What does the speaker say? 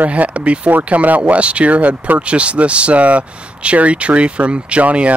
Before coming out west here, had purchased this cherry tree from Johnny.